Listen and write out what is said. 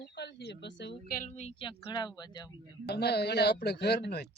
ઉકેલ છે, પછી ઉકેલવું ઈ ક્યાંક ઘડાવવા જવું જોઈએ. ના, એ આપણે ઘરનો જ.